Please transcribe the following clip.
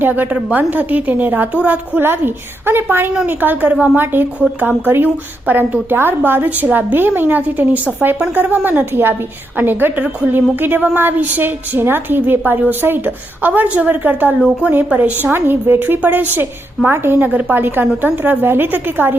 ગટર બંધ હતી તેને રાતોરાત ખોલાવી અને પાણીનો નિકાલ કરવા માટે ખોદકામ કર્યું, પરંતુ ત્યારબાદ છેલ્લા 2 મહિનાથી તેની સફાઈ પણ કરવામાં નથી આવી અને ગટર ખુલ્લી મૂકી દેવામાં આવી છે, જેનાથી વેપારીઓ સહિત અવરજવર કરતા લોકોને પરેશાની વેઠવી પડે છે. માટે નગરપાલિકાનું તંત્ર વહેલી તકે કાર્ય.